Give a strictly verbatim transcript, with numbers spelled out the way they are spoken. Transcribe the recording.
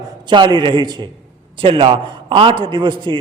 ચાલી રહી છે. છેલ્લા આઠ દિવસથી.